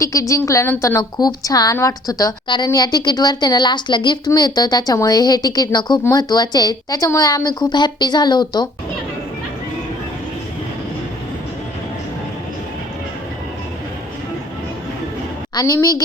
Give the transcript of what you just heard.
Ticket जिंकल्यानंतर ना खूप छान वाटत होतं, कारण या तिकीटवरती ना लास्टला गिफ्ट मिळतं, त्याच्यामुळे हे तिकीट ना खूप महत्त्वाचे आहे. त्याच्यामुळे आम्ही खूप हॅप्पी झालो होतो. आणि मी.